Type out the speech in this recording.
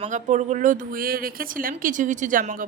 কাপড়গুলো ধুয়ে রেখেছিলাম, কিছু কিছু জামা।